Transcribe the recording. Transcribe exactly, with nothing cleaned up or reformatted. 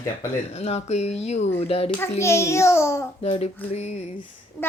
చెప్పలేదు. నాకు ఇయ్యు daddy, please daddy, please.